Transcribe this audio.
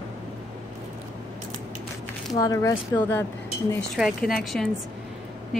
A lot of rust buildup in these tread connections.